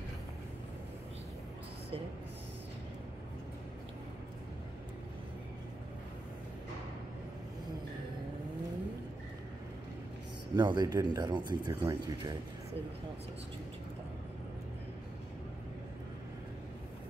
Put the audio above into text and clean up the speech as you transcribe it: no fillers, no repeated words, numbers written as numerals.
6. No, they didn't. I don't think they're going to, Jake. City Council's 225.